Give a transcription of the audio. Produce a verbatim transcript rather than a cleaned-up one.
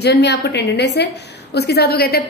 में आपको टेंडरनेस है। उसके साथ वो कहते हैं।